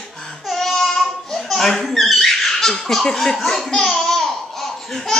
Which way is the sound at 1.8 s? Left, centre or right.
Centre.